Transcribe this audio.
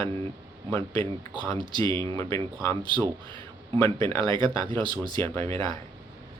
มันเป็นความจริง มันเป็นความสุข มันเป็นอะไรก็ตามที่เราสูญเสียไปไม่ได้